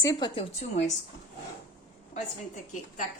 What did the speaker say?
Сипати в цю миску. Ось він такий. Так.